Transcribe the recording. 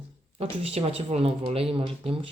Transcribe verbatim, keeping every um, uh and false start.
Oczywiście macie wolną wolę i może nie musicie.